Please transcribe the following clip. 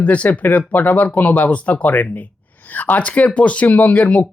দেশে ফেরত পাঠাবার কোনো ব্যবস্থা করেননি। আজকের পশ্চিমবঙ্গের।